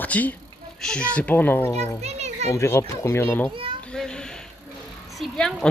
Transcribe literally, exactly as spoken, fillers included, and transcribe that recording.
Parti. Je sais pas, on, en... on verra pour combien on en a. C'est bien.